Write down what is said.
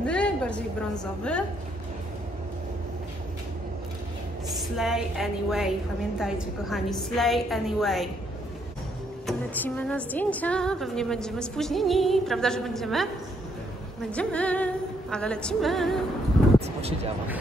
Bardziej brązowy. Slay anyway. Pamiętajcie, kochani, slay anyway. Lecimy na zdjęcia. Pewnie będziemy spóźnieni. Prawda, że będziemy? Będziemy, ale lecimy. Posiedziałam.